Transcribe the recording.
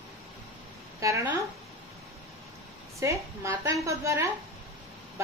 କାରଣ ସେ ମାତାଙ୍କ ଦ୍ୱାରା।